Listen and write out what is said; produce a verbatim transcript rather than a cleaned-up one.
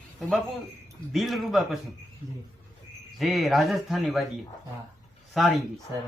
તો બાપુ, દિલરુબા પછી જે રાજસ્થાની વાદ્ય સારંગી.